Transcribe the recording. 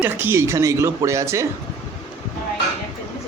এটা কি এইখানে এগুলো পড়ে আছে? একটা জিনিস।